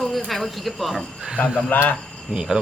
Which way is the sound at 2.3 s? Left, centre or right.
Centre.